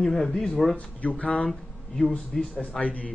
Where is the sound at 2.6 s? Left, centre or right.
Left.